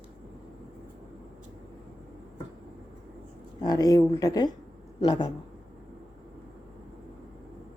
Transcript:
আর এই উলটাকে লাগাবো।